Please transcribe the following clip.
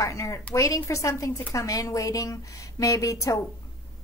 Partner, waiting for something to come in, waiting maybe to